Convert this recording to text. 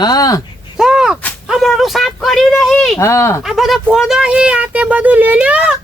હા. તો અમારું સાફ કર્યું નહીં. હા. આ બધા પોદો હી, આ તે બધું લે લ્યો.